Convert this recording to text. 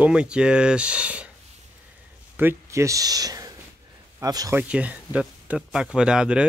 Kommetjes, putjes, afschotje, dat pakken we daar eruit.